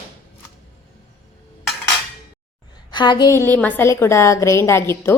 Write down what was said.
ಹಾಗೆ ಇಲ್ಲಿ ಮಸಾಲೆ ಕೂಡ ಗ್ರೈಂಡ್ ಆಗಿತ್ತು.